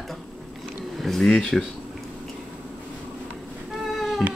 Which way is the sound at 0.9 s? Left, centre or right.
Centre.